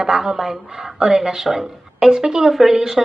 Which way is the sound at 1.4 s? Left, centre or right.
Centre.